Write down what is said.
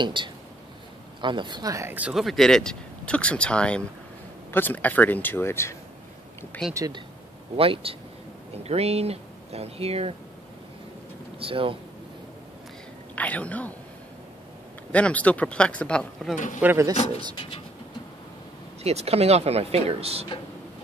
On the flag. So whoever did it took some time, put some effort into it, and painted white and green down here. So, I don't know. Then I'm still perplexed about whatever this is. See, it's coming off on my fingers.